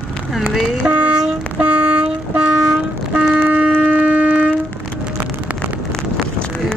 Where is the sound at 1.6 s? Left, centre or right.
Right.